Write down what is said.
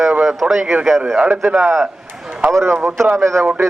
தொடங்கி இருக்காரு. அடுத்து நான் அவர் முத்துராமேத ஒன்றிய.